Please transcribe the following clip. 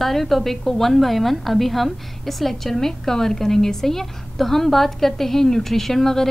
सारे टॉपिक को one by one अभी हम इस लेक्चर में कवर करेंगे, सही है। तो हम बात करते हैं न्यूट्रिशन वगैरह।